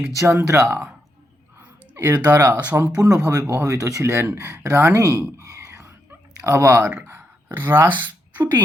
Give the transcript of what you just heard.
Alexandra এর দ্বারা সম্পূর্ণভাবে প্রভাবিত ছিলেন। রানী আবার রাসপুটিন।